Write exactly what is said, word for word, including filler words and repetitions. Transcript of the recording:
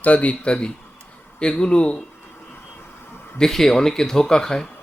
ইত্যাদি ইত্যাদি, এগুলো দেখে অনেকে ধোকা খায়।